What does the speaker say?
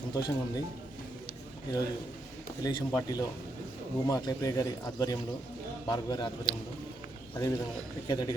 సంతోషంగా ఉంది. ఈరోజు తెలుగుదేశం పార్టీలో భూమా అఖిలప్రియ గారి ఆధ్వర్యంలో, భార్గవ్ గారి ఆధ్వర్యంలో, అదేవిధంగా రెడ్డి.